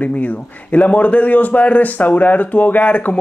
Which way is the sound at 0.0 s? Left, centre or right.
Left.